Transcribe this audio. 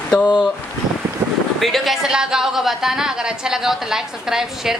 तो वीडियो कैसा लगा होगा बताना, अगर अच्छा लगा हो तो like subscribe share.